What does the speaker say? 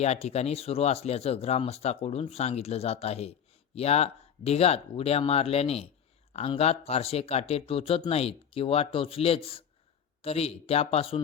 या ठिकाणी सुरू असल्याचं ग्रामस्थाकडून सांगितलं जात आहे. या ढिगात उड्या मारल्याने अंगात फारसे काटे टोचत नाहीत किंवा टोचलेच तरी त्यापासून.